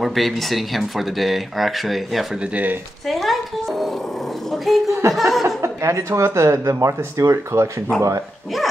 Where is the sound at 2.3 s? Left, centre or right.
Centre.